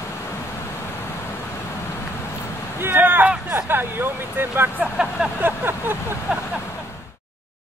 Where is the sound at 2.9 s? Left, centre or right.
Right.